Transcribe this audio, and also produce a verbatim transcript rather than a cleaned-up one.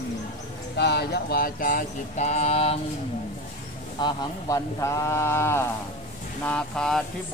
กายวาจาจิตตัง อหังวันทา นาคาธิ